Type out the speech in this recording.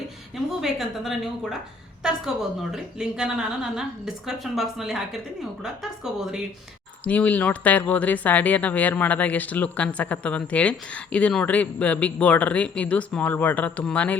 ನಿಮಗೂ ಬೇಕಂತಂದ್ರೆ ನೀವು ಕೂಡ ತರ್ಸ್ಕೋಬೋದು ನೋಡ್ರಿ. ಲಿಂಕನ್ನು ನಾನು ನನ್ನ ಡಿಸ್ಕ್ರಿಪ್ಷನ್ ಬಾಕ್ಸ್ನಲ್ಲಿ ಹಾಕಿರ್ತೀನಿ, ನೀವು ಕೂಡ ತರ್ಸ್ಕೋಬೋದು ರೀ. ನೀವು ಇಲ್ಲಿ ನೋಡ್ತಾ ಇರ್ಬೋದು ರೀ, ಸ್ಯಾಡಿಯನ್ನು ವೇರ್ ಮಾಡಿದಾಗ ಎಷ್ಟು ಲುಕ್ ಅನ್ಸಕತ್ತದ ಅಂತ ಹೇಳಿ. ಇದು ನೋಡ್ರಿ, ಬಿಗ್ ಬಾರ್ಡರ್ ರೀ, ಇದು ಸ್ಮಾಲ್ ಬಾರ್ಡರ್. ತುಂಬಾ.